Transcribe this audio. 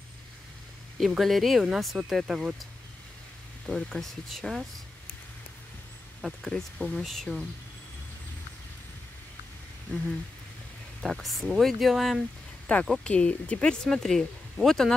И в галерее у нас вот это вот. Только сейчас. Открыть с помощью. Угу. Так, слой делаем. Так, окей. Теперь смотри. Вот у нас.